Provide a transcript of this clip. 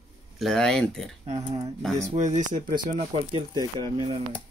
Le da enter. Ajá. Y después dice presiona cualquier tecla, míralo.